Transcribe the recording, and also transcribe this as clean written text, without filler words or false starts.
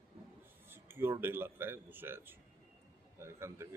Secured এলাকায় বসে আছি। এখান থেকে।